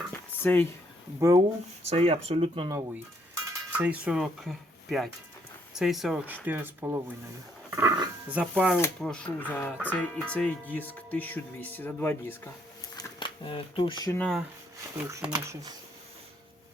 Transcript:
Цей БУ, цей абсолютно новий. Цей 45, цей 44,5. За пару прошу за цей і цей диск 1200, за два диска. Товщина сейчас.